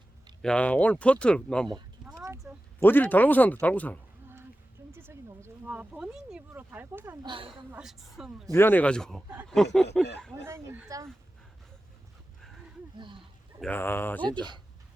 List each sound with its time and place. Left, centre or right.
0.4 s speech: centre
2.0 s a sound: centre
2.4 s speech: centre
4.9 s speech: centre
7.3 s a woman's voice: centre
7.7 s speech: centre
10.4 s speech: centre
13.0 s a sound: centre
13.6 s speech: centre